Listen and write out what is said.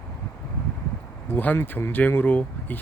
무한 경쟁으로 이